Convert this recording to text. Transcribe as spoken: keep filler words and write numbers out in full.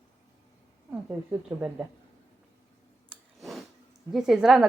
Ну, то й всю трубенде. Десять зранку.